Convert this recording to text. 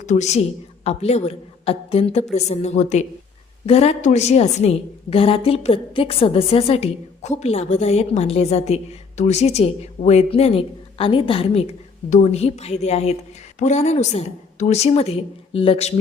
तुळशी आपल्यावर अत्यंत प्रसन्न होते. घरात तुळशी असणे घरातील प्रत्येक सदस्यासाठी खूप लाभदायक मानले जाते. तुळशीचे वैज्ञानिक आणि धार्मिक दोन्ही फायदे आहेत. पुराणानुसार तुळशीमध्ये लक्ष्मी.